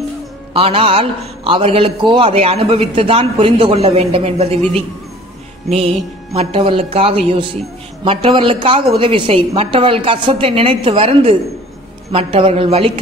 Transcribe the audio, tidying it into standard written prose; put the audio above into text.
ஆனால் அவர்களுக்கோ அதை அனுபவித்துதான் புரிந்து கொள்ள வேண்டும் என்பது விதி. நீ மற்றவர்களுக்காக யோசி, மற்றவர்களுக்காக உதவி செய், மற்றவர்கள் கஷ்டத்தை நினைத்து வருந்து, மற்றவர்கள் வலிக்க.